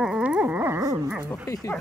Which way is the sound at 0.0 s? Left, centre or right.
Centre.